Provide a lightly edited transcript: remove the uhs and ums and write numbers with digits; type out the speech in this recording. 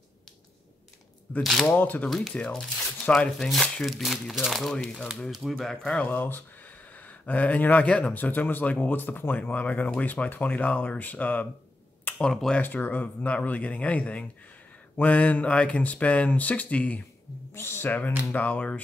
The draw to the retail side of things should be the availability of those blueback parallels, and you're not getting them. So it's almost like, well, what's the point? Why am I going to waste my $20 on a blaster of not really getting anything when I can spend $67